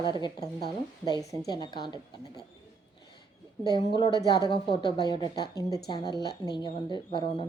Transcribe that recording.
கிட்ட இருந்தாலும் தயவு செஞ்சு என்னை காண்டாக்ட் பண்ணுங்கள். இந்த உங்களோட ஜாதகம், ஃபோட்டோ, பயோடேட்டா இந்த சேனலில் நீங்கள் வந்து வரணும்னு.